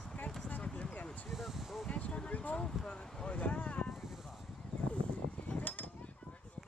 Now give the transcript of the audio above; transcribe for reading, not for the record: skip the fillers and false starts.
Kijk eens naar de wieken. Zie je dat? Kijk dan naar boven. Oh, ja. Daar.